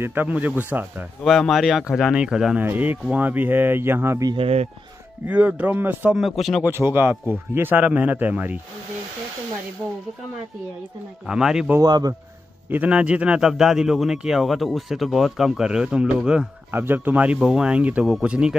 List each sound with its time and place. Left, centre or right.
0.0 s a man's voice: right
1.2 s speech: centre
2.6 s a man's voice: right
5.2 s a man's voice: centre
6.1 s speech: centre
6.6 s a man's voice: right
11.2 s speech: centre
11.8 s speech: right
12.6 s speech: centre
13.5 s speech: centre
16.7 s speech: right